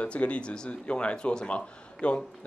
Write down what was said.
这个例子是用来做什么？用。